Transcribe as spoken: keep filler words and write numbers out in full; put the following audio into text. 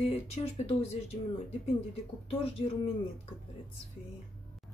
De cincisprezece douăzeci de minute, depinde de cuptor și de rumenit cât vreți să fie.